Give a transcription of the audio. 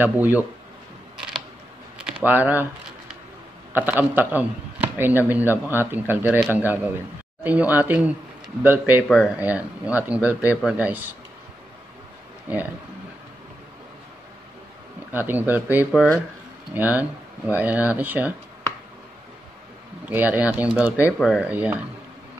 Labuyo. Para katakam-takam ay namin lang ang ating kalderetang gagawin. Atin yung ating bell pepper. Ayan, yung ating bell pepper, guys. Ayan. Yung ating bell pepper. Ayan. Iwain natin siya. Kaya natin yung bell pepper. Ayan.